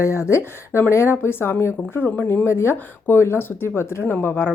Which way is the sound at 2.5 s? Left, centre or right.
Left.